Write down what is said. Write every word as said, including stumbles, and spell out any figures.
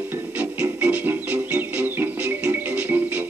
(no speech)